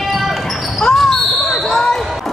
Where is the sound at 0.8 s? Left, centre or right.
Centre.